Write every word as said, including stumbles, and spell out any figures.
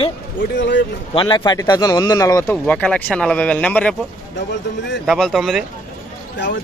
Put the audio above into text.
ఒకటి నలభై. One lakh forty thousand, ಒಂದು నలవత్తు, ఒక లక్ష నలభై వేలు. నెంబర్ రేపు. డబల్ తొమ్మిది. డబల్ తొమ్మిది. యాభై.